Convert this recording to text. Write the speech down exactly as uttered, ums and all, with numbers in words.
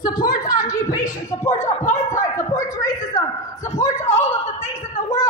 Supports occupation, supports apartheid, supports racism, supports all of the things in the world.